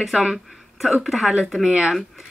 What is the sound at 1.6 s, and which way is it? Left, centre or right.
Speech, centre.